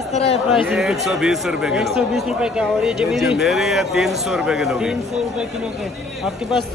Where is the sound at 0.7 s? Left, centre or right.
Centre.